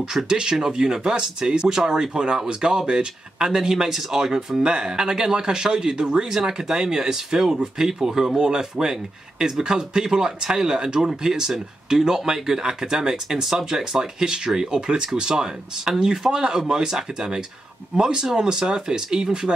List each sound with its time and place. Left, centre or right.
0.0 s speech: centre